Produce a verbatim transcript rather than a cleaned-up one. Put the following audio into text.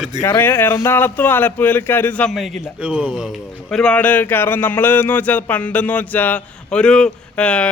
കാരണം എറണാകുളത്തും ആലപ്പുഴയിൽക്കാർ സമ്മതിക്കില്ല ഉവ്വ് ഉവ്വ് ഉവ്വ് ഉവ്വ്. ഒരുപാട്. കാരണം നമ്മൾ എന്ന് വെച്ചാൽ പണ്ടെന്ന് വെച്ചാൽ ഒരു.